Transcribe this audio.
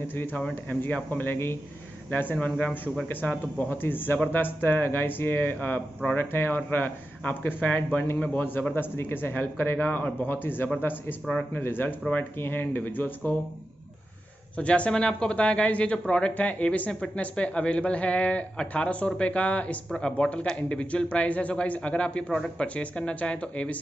3000 mg आपको मिलेगी less than 1 gram sugar के साथ। तो बहुत ही ज़बरदस्त गाइस ये प्रोडक्ट है और आपके फैट बर्निंग में बहुत ज़बरदस्त तरीके से हेल्प करेगा और बहुत ही ज़बरदस्त इस प्रोडक्ट ने रिजल्ट प्रोवाइड किए हैं इंडिविजुअल्स को। तो जैसे मैंने आपको बताया गाइस, ये जो प्रोडक्ट है एविसिम फिटनेस पे अवेलेबल है, 1800 रुपये का इस बॉटल का इंडिविजुअल प्राइस है। सो गाइस अगर आप ये प्रोडक्ट परचेज करना चाहें तो एविसिम।